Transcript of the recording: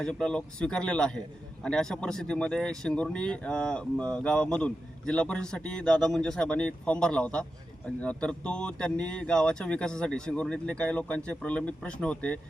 भाजपला लोक स्वीकारलेला आहे आणि अशा परिस्थितीमध्ये शिंगुर्णी गावामधून जिल्हा परिषदेसाठी दादा मुंजे साहेबांनी एक फॉर्म भरला होता. तर तो त्यांनी गावाच्या विकासासाठी शिंगुर्णीतले काही लोकांचे प्रलंबित प्रश्न होते.